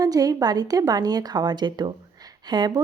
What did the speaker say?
মাঝেই বাড়িতে বানিয়ে খাওয়া যেত। হ্যাঁ।